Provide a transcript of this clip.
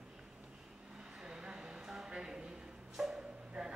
Sebenarnya capek ini. Dan.